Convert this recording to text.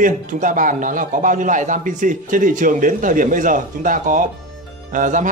Chúng ta bàn đó là có bao nhiêu loại RAM PC trên thị trường đến thời điểm bây giờ. Chúng ta có RAM.